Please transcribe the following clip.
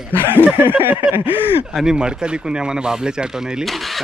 आणि मडका दिकून या मला बाबल्याची आठवण आली.